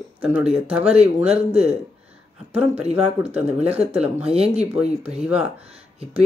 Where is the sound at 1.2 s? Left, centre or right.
Right.